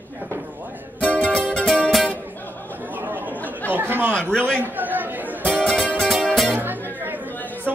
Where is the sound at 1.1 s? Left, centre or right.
Left.